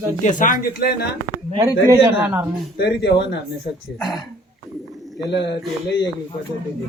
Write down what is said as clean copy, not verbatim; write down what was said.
ते सांगितलंय ना तरी तरी ते होणार नाही. तरी ते होणार नाही सक्सेस. त्याला ते लई वेगळी पद्धत आहे.